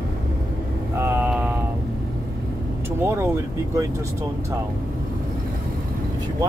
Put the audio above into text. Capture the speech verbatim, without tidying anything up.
Um, tomorrow we'll be going to Stone Town. If you want.